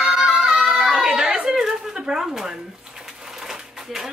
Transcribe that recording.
Okay, there isn't enough of the brown one. Yeah.